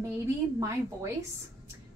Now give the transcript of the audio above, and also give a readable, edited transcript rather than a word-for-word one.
Maybe my voice.